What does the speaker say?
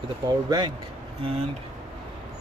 With a power bank and.